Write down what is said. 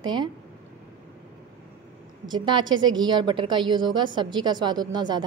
हैं। जितना अच्छे से घी और बटर का यूज़ होगा सब्जी का स्वाद उतना ज़्यादा।